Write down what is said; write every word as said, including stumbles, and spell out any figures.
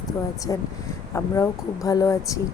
আছেন। আমরাও খুব ভালো আছি।